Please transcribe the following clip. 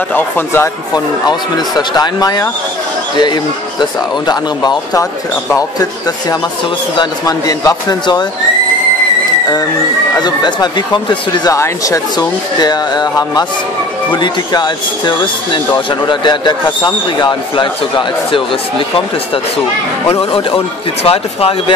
Auch von Seiten von Außenminister Steinmeier, der eben das unter anderem behauptet, dass die Hamas-Terroristen seien, dass man die entwaffnen soll. Also erstmal, wie kommt es zu dieser Einschätzung der Hamas-Politiker als Terroristen in Deutschland oder der Qassam-Brigaden vielleicht sogar als Terroristen? Wie kommt es dazu? Und die zweite Frage wäre,